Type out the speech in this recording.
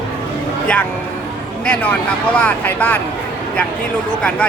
อย่าง แน่นอนครับเพราะว่าไทยบ้านอย่างที่รู้ๆกันว่า